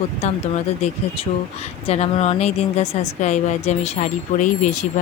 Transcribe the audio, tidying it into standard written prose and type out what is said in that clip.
করতাম, তোমরা তো দেখেছো, যারা আমার অনেক দিনকার সাবস্ক্রাইবার, যে আমি শাড়ি পরেই বেশিরভাগ।